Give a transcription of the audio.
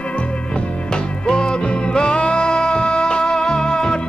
For the Lord.